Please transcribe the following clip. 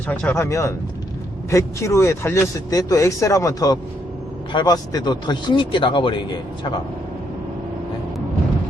장착을 하면 100km에 달렸을 때 또 엑셀 한번 더 밟았을 때도 더 힘있게 나가버려요, 이게 차가. 네.